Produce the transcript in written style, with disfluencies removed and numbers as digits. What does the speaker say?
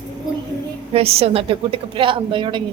വിശന്നിട്ട് കുട്ടിക്ക് പ്രാന്തായി തുടങ്ങി.